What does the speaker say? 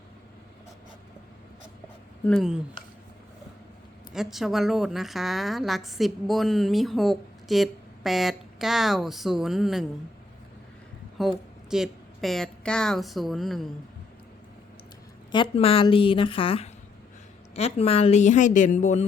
1แอดชวโรดนะคะ หลัก10บนมี6 7 8 9 0 1 6 7 8 9 0 1แอดมาลีนะคะ แอดมาลีให้เด่นบน